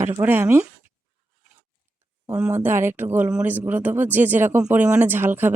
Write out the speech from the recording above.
তারপরে আমি ওর মধ্যে আরেকটু গোলমরিচ গুঁড়ো দেবো, যে যেরকম পরিমাণে ঝাল খাবে।